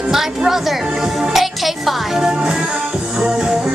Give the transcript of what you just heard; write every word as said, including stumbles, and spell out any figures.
My brother, A K five.